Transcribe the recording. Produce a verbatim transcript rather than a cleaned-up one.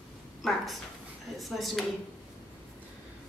Max, it's nice to meet you.